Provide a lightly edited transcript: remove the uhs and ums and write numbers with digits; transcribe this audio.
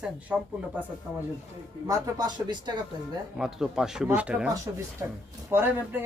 সম্পূর্ণ 5 হাত নামার জন্য মাত্র 520 টাকা প্রাইস ভাই। মাত্র 520 টাকা। 520 টাকা। পরে আমি আপনাকে।